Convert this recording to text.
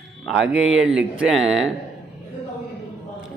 आगे ये लिखते हैं।